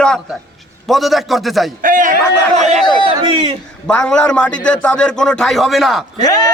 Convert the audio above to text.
পদত্যাগ করতে চাই। বাংলার মাটিতে তাদের কোনো ঠাঁই হবে না।